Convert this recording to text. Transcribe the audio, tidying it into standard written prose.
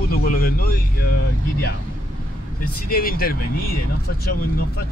Quello che noi chiediamo, se si deve intervenire, non facciamo.